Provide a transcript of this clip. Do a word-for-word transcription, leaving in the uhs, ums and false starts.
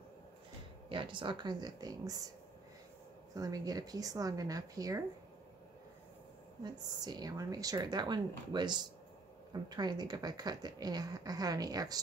Yeah, just all kinds of things. So let me get a piece long enough here. Let's see, I wanna make sure that one was, I'm trying to think if I cut that, I had any extra.